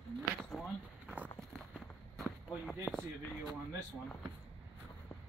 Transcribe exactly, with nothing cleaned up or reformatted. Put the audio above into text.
Next one. Oh, you did see a video on this one.